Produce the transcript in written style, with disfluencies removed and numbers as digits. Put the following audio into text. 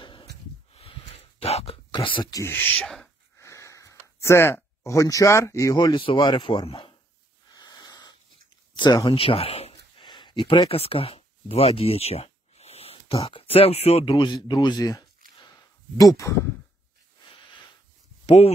Так, красотіща. Це Гончар і його лісова реформа. Це Гончар. І приказка «Два діяча». Так, це все, друзі, дуб.